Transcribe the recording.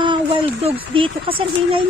Wild dogs dito kasi ang ingay.